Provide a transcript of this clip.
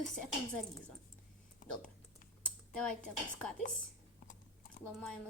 Все там залізо. Добре. Давайте опускатись. Ламаємо.